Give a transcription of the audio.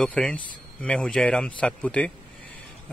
Hello friends, मैं हूं जयराम सातपुते।